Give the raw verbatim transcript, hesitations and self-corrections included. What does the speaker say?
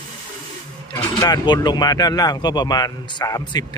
จากด้านบนลงมาด้านล่างก็ประมาณ สามสิบ